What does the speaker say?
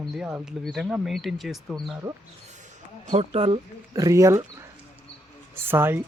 ఉంది. ఆ విధంగా మెయింటైన్ చేస్తూ ఉన్నారు. Hotel real Sai.